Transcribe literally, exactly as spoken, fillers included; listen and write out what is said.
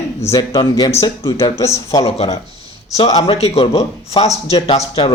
জেটন গেমসের Twitter page follow করা। So আমরা কি করব, ফার্স্ট যে টাস্কটা।